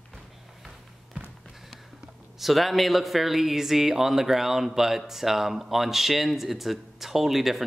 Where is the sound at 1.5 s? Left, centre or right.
Centre.